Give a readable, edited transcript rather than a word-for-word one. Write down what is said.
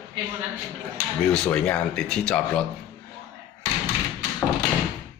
วิวสวยงามติดที่จอดรถ